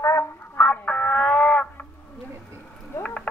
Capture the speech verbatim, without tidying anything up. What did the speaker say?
Adem.